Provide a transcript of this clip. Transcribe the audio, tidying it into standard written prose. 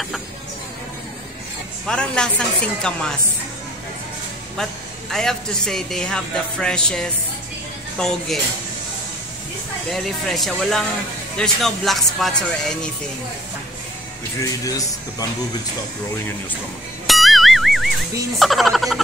Parang lasang singkamas. But I have to say they have the freshest toge. Very fresh. Walang, there's no black spots or anything. If you eat this, the bamboo will stop growing in your stomach. Bean sprout.